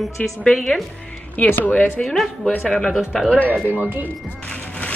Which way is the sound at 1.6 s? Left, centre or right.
Left.